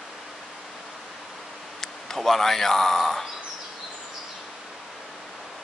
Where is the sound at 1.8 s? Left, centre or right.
Centre.